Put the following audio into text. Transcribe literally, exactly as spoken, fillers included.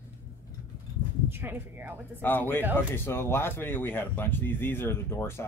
Trying to figure out what this is. You could Oh, wait, go. okay, so the last video we had a bunch of these. These are the door